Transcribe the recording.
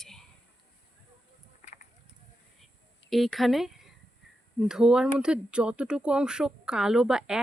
এইখানে ধোয়ার মধ্যে যতটুকু অংশ কালো বা।